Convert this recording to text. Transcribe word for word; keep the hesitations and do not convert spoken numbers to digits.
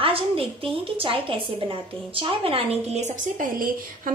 आज हम देखते हैं कि चाय कैसे बनाते हैं। चाय बनाने के लिए सबसे पहले हम।